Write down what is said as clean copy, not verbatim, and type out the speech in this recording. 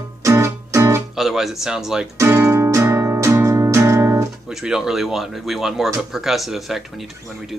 Otherwise it sounds like, which we don't really want. We want more of a percussive effect when we do